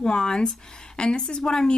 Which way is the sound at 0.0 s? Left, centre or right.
Centre.